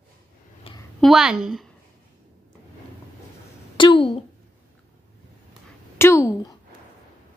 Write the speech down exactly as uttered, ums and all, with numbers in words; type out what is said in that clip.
One, two, two.